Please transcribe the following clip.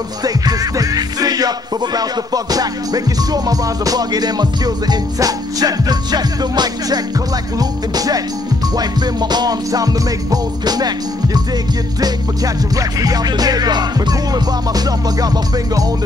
State to state, see ya, but bounce the fuck back, making sure my rhymes are bugged and my skills are intact. Check the mic check, collect loot and jet. Wipe in my arms, time to make bones connect. You dig, but catch a wreck, me out the nigga. But cooling by myself, I got my finger on the